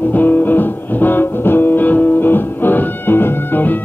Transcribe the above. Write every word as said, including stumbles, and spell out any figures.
(no speech)